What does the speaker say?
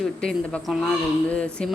விட்டு இந்த பக்கம்லாம் அது வந்து சிமெண்ட்.